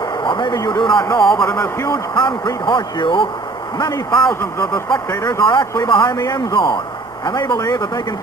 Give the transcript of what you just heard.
Or maybe you do not know, but in this huge concrete horseshoe, many thousands of the spectators are actually behind the end zone. And they believe that they can